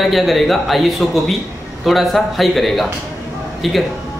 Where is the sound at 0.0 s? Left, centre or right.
Centre.